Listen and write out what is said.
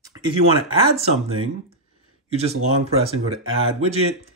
If you want to add something, you just long press and go to add widget.